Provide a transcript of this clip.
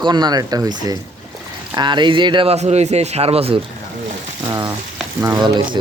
কন্যার একটা হয়েছে। আর এই যে এটা বাছুর হয়েছে ষাঁড় বাছুর। না ভালো হয়েছে।